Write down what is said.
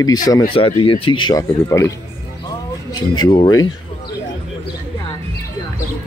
Maybe some inside the antique shop, everybody. Some jewelry.